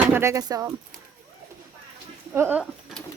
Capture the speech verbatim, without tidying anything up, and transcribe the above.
เขาได้กระสอบ เออเออ